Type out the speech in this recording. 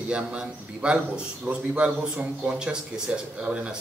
Llaman bivalvos. Los bivalvos son conchas que se abren hacia